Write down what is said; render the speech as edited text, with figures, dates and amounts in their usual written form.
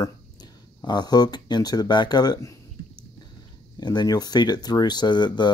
Hook into the back of it, and then you'll feed it through so that